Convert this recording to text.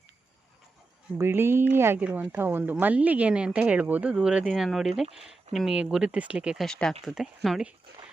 ಬಿಳಿಯಾಗಿರುವಂಥ ಒಂದು ಮಲ್ಲಿಗೆನೆ ಅಂತ ಹೇಳ್ಬೋದು. ದೂರದಿಂದ ನೋಡಿದರೆ ನಿಮಗೆ ಗುರುತಿಸಲಿಕ್ಕೆ ಕಷ್ಟ ಆಗ್ತದೆ ನೋಡಿ.